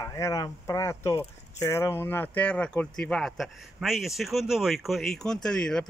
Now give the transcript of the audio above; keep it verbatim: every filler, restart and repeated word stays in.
Era un prato, cioè era una terra coltivata. Ma secondo voi i contadini la